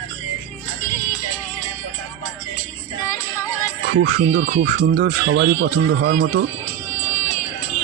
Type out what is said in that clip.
খুব সুন্দর, খুব সুন্দর, সবারই পছন্দ হওয়ার মতো।